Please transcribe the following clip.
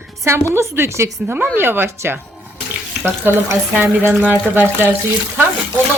Sen bunu nasıl dökeceksin, tamam mı, yavaşça? Bakalım Aselmira'nın arkadaşlar suyu tam ona